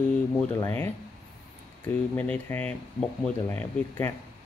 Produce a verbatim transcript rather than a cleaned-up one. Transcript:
មួយដុល្លារគឺមានន័យថាបុកមួយដុល្លារវាកាត់។